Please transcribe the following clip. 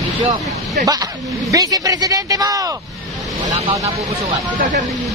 Ba, Vice Presidente mo! Wala pa ako napupusuan.